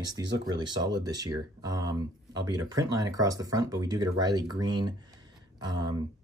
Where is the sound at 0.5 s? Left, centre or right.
Centre.